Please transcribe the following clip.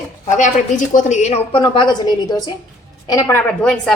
હવે આપણે બીજી કોથળી એનો ઉપરનો ભાગ જ લઈ લીધો છે, એને પણ આપણે ધોઈને સાફ.